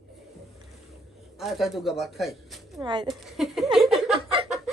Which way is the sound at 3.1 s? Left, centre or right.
Centre.